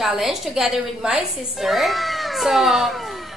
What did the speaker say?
Challenge together with my sister. So,